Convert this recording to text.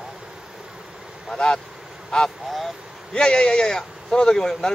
まだ、ハーフ。いやいやいやいやいや、その時もなる。